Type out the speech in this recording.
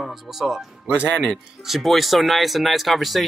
What's up? What's happening? It's your boy So Nice, a nice conversation.